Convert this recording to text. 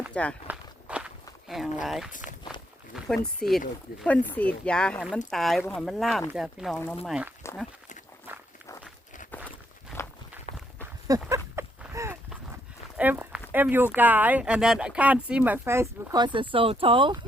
จ้ะแห้งหลายเพิ่นสีดยาให้มันตายบ่ให้มันล่ามจ้ะพี่น้องน้องใหม่นะ If you guy and then I can't see my face because it's so tall.